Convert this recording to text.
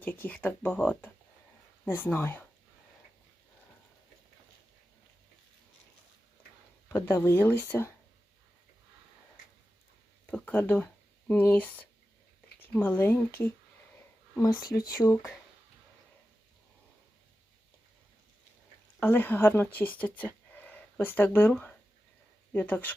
Яких так багато. Не знаю. Подавилися. Поки до ніс. Такий маленький маслючок. Але гарно чистяться. Ось так беру і отак.